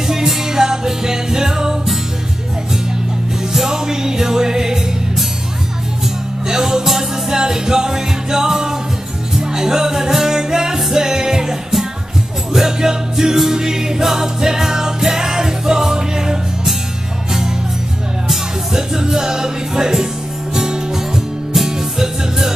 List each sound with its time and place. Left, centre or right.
0.0 s music: centre
3.5 s music: centre
6.4 s music: centre
12.5 s music: centre
18.3 s music: centre